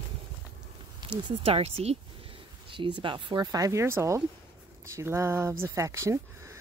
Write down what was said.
This is Darcy. She's about 4 or 5 years old. She loves affection.